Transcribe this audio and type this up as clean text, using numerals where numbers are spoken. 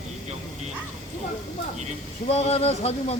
이경기 청송 1인 수박 하나 사주면.